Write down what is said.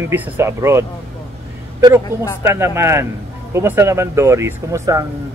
Imbis na sa abroad. Opo. Pero kumusta naman? Kumusta naman, Doris? Kumusta ang